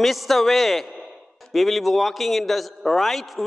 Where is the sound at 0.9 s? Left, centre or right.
Centre.